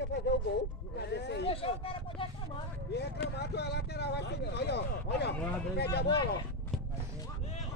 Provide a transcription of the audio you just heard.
Fazer o gol. Deixa o cara pode reclamar. E reclamar que a lateral vai subir. Olha, ó. Olha, ó. Pede a bola, ó.